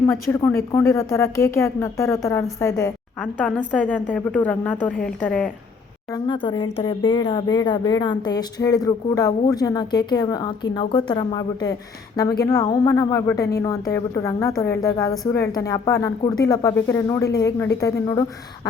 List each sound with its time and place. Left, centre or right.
0.1 s a woman's voice: centre
6.1 s speech: left
15.1 s a woman's voice: centre
15.4 s speech: centre